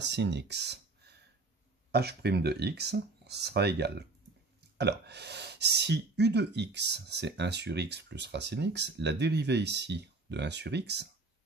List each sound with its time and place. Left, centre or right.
0.0 s speech: right